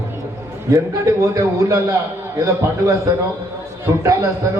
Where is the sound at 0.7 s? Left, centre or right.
Right.